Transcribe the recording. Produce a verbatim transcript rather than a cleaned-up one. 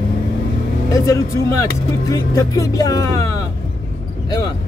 It's too much. Quickly, kakra biara. Ɛma.